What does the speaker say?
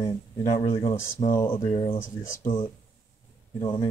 You're not really going to smell a beer unless if you spill it. You know what I mean?